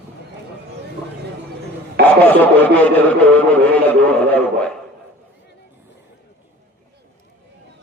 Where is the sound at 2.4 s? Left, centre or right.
Centre.